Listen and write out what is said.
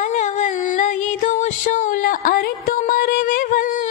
ಕಾಲವಲ್ಲ ಇದು ಶೂಲ ಅರಿತು ಮರೆವೆವಲ್ಲ.